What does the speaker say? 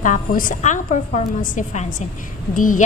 Tapos ang performance ni Francine Diaz.